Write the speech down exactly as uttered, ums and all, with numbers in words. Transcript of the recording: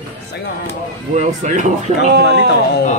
醒啊！會有水啊！唔係呢度。